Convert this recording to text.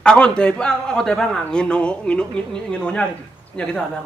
Agontebia agoteba ng'a ng'ina onyarete, nyagetari.